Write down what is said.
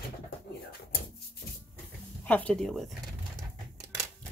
you know, have to deal with.